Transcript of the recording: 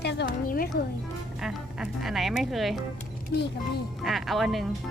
แต่สองนี้ไม่เคย อ่ะอ่ะอันไหนไม่เคย นี่กับนี่ อ่ะ เอาอันหนึ่ง